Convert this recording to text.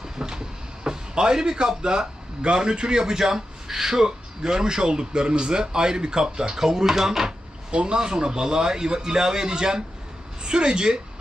Ayrı bir kapta garnitür yapacağım. Şu görmüş olduklarınızı ayrı bir kapta kavuracağım. Ondan sonra balığa ilave edeceğim. Süreci.